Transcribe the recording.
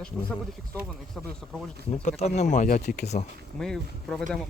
Я ж кажу, все буде фіксовано і все буде супроводжуватись. Ну, питань немає, я тільки за. Ми проведемо.